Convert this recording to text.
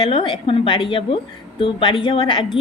গেল, এখন বাড়ি যাব। তো বাড়ি যাওয়ার আগে।